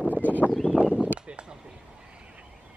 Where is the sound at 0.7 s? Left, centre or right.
Left.